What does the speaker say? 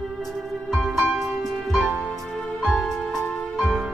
(no speech)